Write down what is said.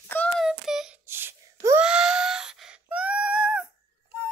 Garbage.